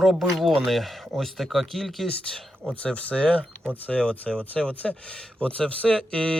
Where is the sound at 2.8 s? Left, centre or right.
Left.